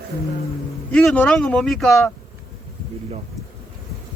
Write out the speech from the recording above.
이거 노란 거 뭡니까? 밀라.